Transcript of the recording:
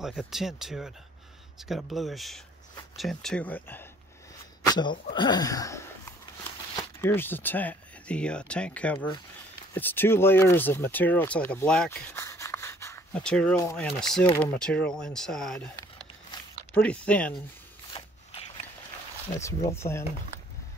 Like a tint to it. It's got a bluish tint to it. So here's the tank cover. It's two layers of material. It's like a black material and a silver material inside. Pretty thin. That's real thin.